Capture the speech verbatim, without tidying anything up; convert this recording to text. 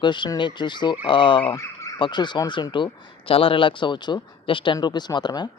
Location ని చూస్తూ ఆ పక్షుల సౌండ్స్ వింటూ చాలా రిలాక్స్ అవ్వచ్చు. Just ten rupees మాత్రమే.